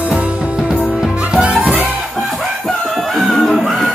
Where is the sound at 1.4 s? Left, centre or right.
Right.